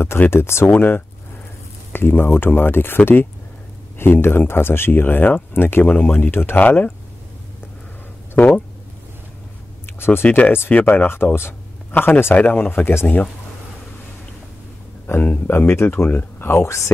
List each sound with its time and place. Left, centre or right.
0.0 s speech: left
4.0 s speech: left
5.9 s speech: left
8.4 s speech: centre
9.8 s speech: left
10.3 s speech: left
15.2 s speech: left
15.6 s speech: left
16.5 s speech: left